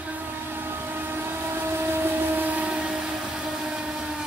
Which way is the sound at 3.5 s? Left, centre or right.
Centre.